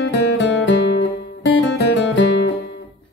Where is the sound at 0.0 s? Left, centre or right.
Left.